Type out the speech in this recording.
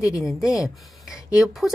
드리는데 이 포장.